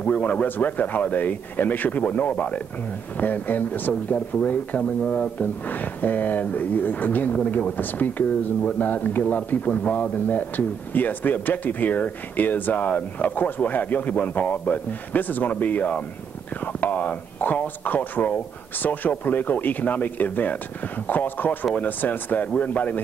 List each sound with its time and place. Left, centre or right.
0.0 s speech: left
5.4 s speech: left